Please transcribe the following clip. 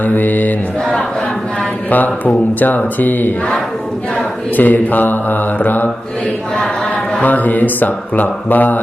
เวร พระภูมิเจ้าที่ เทพาอารักษ์ มเหสักหลักบ้าน